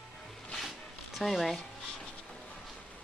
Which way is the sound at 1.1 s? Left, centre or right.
Centre.